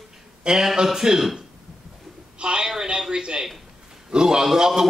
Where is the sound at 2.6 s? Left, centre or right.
Centre.